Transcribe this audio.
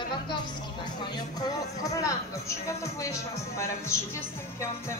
Lewandowski na koniu Corlando przygotowuje się z numerem 35.